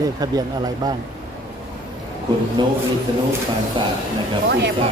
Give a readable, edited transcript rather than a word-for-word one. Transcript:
เลขทะเบียนอะไรบ้าง คุณนุวิษณุปานศาสตร์นะครับผู้สร้าง